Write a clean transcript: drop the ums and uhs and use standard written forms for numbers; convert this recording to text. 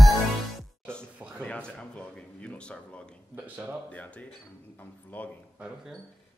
Shut the fuck up. Deontay, I'm vlogging. You don't start vlogging. Shut up. Deontay, I'm vlogging. I don't care.